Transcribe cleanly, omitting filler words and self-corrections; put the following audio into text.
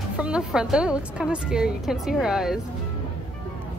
From the front though, it looks kind of scary. You can't see her eyes.